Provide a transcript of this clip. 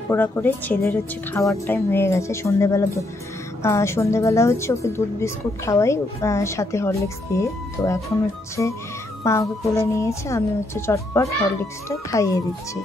করা করে ছেলের হচ্ছে খাওয়ার টাইম হয়ে গেছে। সন্ধেবেলা হচ্ছে ওকে দুধ বিস্কুট খাওয়াই, সাথে হরলিক্স দিয়ে। তো এখন হচ্ছে মা ওকে কোলে নিয়েছে, আমি হচ্ছে চটপট হরলিক্সটা খাইয়ে দিচ্ছি।